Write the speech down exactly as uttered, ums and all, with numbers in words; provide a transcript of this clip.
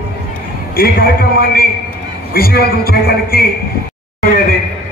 ఈ కార్యక్రమాన్ని విజయవంతం చేయడానికి.